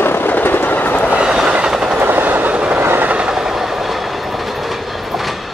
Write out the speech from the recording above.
(no speech)